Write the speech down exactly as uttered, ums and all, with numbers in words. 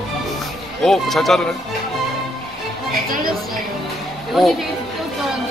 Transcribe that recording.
오, 잘 자르네. 잘 잘렸어요. 오. 되게 두꺼울 줄 알았는데.